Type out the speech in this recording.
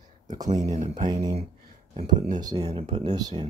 The cleaning and painting and putting this in and putting this in.